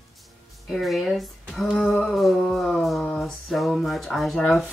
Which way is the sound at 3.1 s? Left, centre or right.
Centre.